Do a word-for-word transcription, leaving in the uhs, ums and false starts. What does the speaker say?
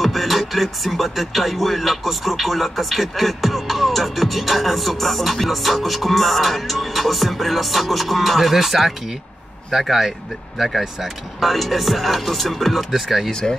Belle clic, Simba de Taiwe, Lacoste croco, la casquette quête. Paire de D un sopra un la sacoche con me. Ho sempre la sacoche con me. There's Saki. That guy, th that guy's Saki. This guy, he's.